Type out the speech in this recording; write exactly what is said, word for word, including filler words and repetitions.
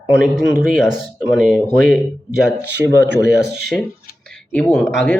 অনেক দিন ধরেই আস মানে হয়ে যাচ্ছে বা চলে আসছে এবং আগের।